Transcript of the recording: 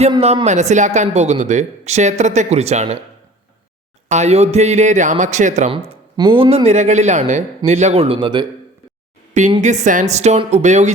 ആദ്യം നാം മനസ്സിലാക്കാൻ പോകുന്നത് ക്ഷേത്രത്തെക്കുറിച്ചാണ്. അയോധ്യയിലെ രാമക്ഷേത്രം 3 നിരകളിലാണ് നിലകൊള്ളുന്നത്. Pink sandstone.